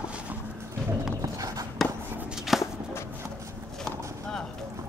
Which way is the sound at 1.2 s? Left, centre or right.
Right.